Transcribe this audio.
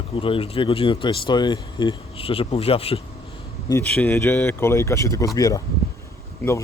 Kurwa, już 2 godziny tutaj stoję i szczerze powiedziawszy, nic się nie dzieje, kolejka się tylko zbiera. Dobrze.